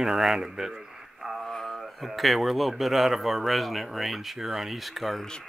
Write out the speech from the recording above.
Around a bit. Okay, we're a little bit out of our resonant range here on ESCARS,